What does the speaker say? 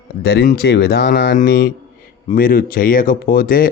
ధరించే విధానాన్ని మీరు చేయకపోతే.